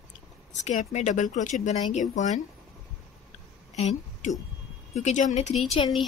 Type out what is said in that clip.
इस गैप में double crochet बनाएंगे 1 एंड 2, क्योंकि जो हमने 3 चेन ली।